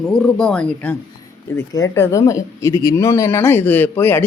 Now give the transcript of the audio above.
100 ரூபாய் வாங்கிட்டாங்க. இது கேட்டதும் இதுக்கு இன்னொன்று என்னென்னா, இது போய்.